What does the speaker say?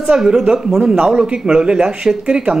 विरोधक म्हणून नावलौकिक मिळवलेल्या शेतकरी कामगार.